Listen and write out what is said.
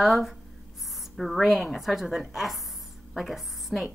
Of spring. It starts with an S, like a snake.